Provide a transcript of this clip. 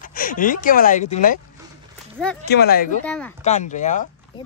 ए, केमा लागेको तिमीलाई? केमा लागेको? कहाँनिर? यहाँ?